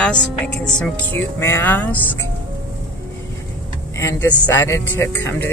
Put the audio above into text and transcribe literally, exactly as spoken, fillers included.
Making some cute mask, and decided to come to